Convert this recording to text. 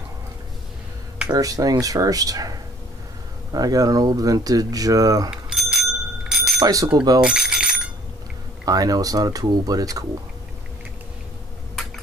First things first, I got an old vintage bicycle bell. I know it's not a tool, but it's cool.